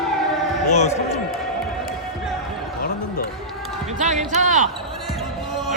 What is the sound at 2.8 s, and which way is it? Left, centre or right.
Basketball bounce, left.